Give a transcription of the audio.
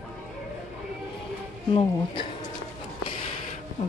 Ну вот.